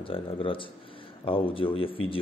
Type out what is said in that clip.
Ձայնագրած աուդիո եւ վիդեո։